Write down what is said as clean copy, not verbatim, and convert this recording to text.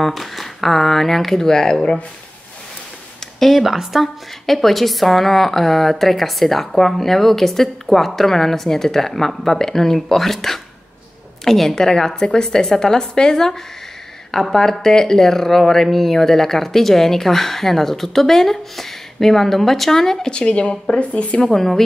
a neanche 2 euro. E basta. E poi ci sono 3 casse d'acqua, ne avevo chieste 4, me ne hanno segnate 3, ma vabbè, non importa. E niente ragazze, questa è stata la spesa. A parte l'errore mio della carta igienica, è andato tutto bene. Vi mando un bacione e ci vediamo prestissimo con nuovi